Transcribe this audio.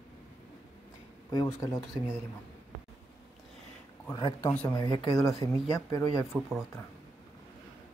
Voy a buscar la otra semilla de limón. Correcto, se me había caído la semilla, pero ya fui por otra.